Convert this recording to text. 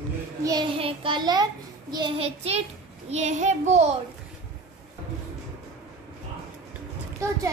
ये है कलर, ये है चिट, ये है बोर्ड। तो।